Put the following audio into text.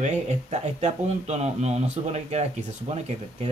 Este punto no se supone que quede aquí, se supone que quede.